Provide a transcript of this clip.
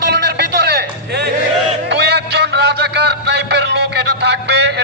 আন্দোলনের ভিতরে দুই একজন রাজাকার টাইপের লোক এটা থাকবে।